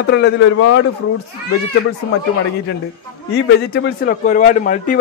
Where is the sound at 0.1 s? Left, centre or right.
Centre.